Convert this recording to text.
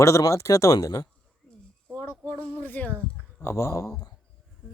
ಹೊಡೆದ್ರ ಮಾತು ಕೇಳ್ತಾವಂದೇನು? ಕೋಡು ಕೋಡು ಮುರ್ದೇವು. ಅಬಾ.